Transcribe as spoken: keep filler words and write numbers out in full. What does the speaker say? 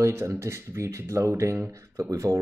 And distributed loading that we've already